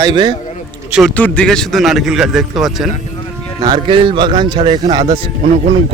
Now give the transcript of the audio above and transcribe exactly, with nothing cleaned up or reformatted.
Highway চতুর্দিকে শুধু নারকেল গাছ দেখতে পাচ্ছেন। নারকেল বাগান ছাড়া এখানে আদার্স কোনো কোনো।